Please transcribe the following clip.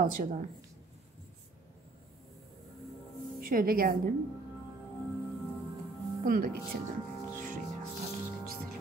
Kalçadan. Şöyle geldim. Bunu da getirdim. Şurayı biraz daha düzgün çizelim.